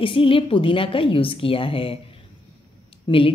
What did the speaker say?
इसीलिए पुदीना का यूज़ किया है। मिलेट।